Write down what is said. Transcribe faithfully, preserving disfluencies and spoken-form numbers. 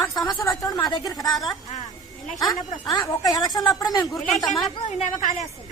మాకు సమస్యలు వచ్చినప్పుడు మా దగ్గరికి రారా? ఆ, ఒక ఎలక్షన్ అప్పుడే మేము గుర్తుంటామా?